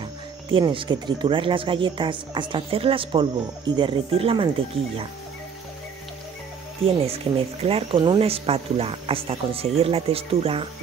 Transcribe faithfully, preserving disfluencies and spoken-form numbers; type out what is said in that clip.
Tienes que triturar las galletas hasta hacerlas polvo y derretir la mantequilla. Tienes que mezclar con una espátula hasta conseguir la textura.